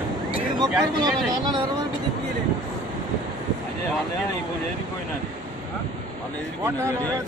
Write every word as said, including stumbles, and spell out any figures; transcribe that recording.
అదే వాళ్ళు ఇప్పుడు ఎదిరిపోయినది, వాళ్ళు ఎదిరిపోయినది.